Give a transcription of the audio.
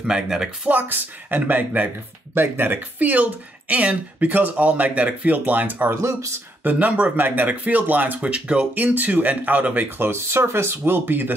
Magnetic flux and magnetic field, and because all magnetic field lines are loops, the number of magnetic field lines which go into and out of a closed surface will be the